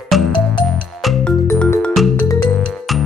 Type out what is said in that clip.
(no speech)